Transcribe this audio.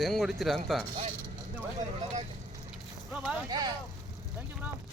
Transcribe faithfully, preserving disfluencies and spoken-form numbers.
ಹೆಂಗ್ ಹೊಡಿತೀರಾ ಅಂತ?